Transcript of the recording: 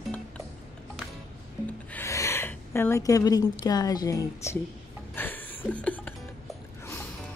Ela quer brincar, gente.